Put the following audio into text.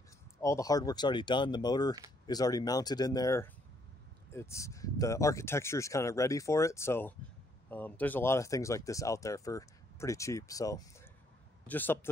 All the hard work's already done. The motor is already mounted in there. The architecture is kind of ready for it. So there's a lot of things like this out there for pretty cheap. So just up